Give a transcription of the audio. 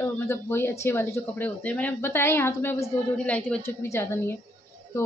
मतलब वही अच्छे वाले जो कपड़े होते हैं, मैंने बताया यहाँ तो मैं बस 2 जोड़ी लाई थी, बच्चों की भी ज़्यादा नहीं है। तो।